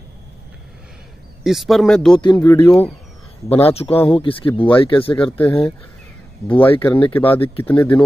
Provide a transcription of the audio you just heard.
इस पर मैं 2-3 वीडियो बना चुका हूं कि इसकी बुआई कैसे करते हैं, बुआई करने के बाद कितने दिनों।